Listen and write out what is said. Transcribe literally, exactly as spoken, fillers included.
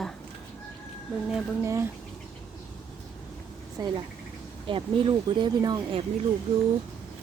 เบิ่งแน่เบิ่งแน่ ใส่ละ แอบมีลูกอยู่เด้พี่น้องแอบมีลูกอยู่